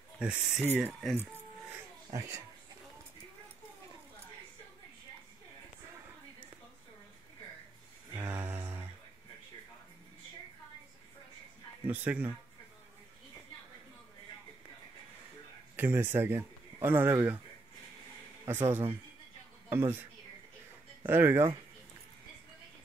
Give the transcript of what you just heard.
Let's see it in action. No signal. Give me a second. Oh no, there we go. I saw some. There we go.